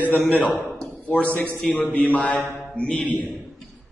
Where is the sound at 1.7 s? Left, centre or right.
Left.